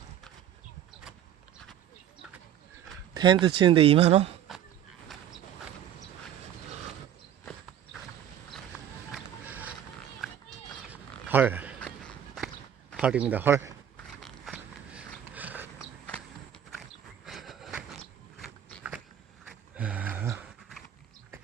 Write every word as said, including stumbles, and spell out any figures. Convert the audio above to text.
텐트 치는데 이만 원? 헐. 헐입니다, 헐.